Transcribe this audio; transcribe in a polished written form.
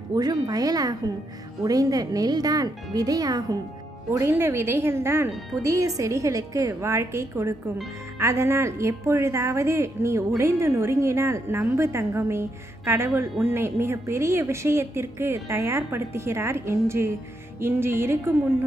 உழும் வயலாகும். உடைந்த நெல்தான் விதையாகும். உடைந்த விதைகள்தான் புதிய செடிகளுக்கு வாழ்க்கை கொடுக்கும். அதனால் எப்பொழுதாவது நீ உடைந்து நொறுங்கினால் நம்பு தங்கமே, கடவுள் உன்னை மிக பெரிய விஷயத்திற்கு தயார்படுத்துகிறார் என்று. இன்று இருக்கும்.